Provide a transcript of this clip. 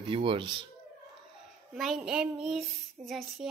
Viewers. My name is Josia.